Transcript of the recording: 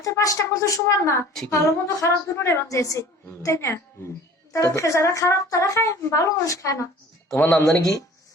পাঁচটা মতো সমান না, ভালো মন্দ খারাপ দুটোই বানতেছে, তাই না? তারা যারা খারাপ তারা খায়, ভালো মানুষ খায় না। তোমার নাম জানি কি?